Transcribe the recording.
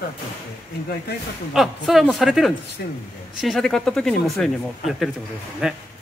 塩害対策。あ、それはもうされてるんです。してるんで。新車で買った時にもうすでにもうやってるってことですよね。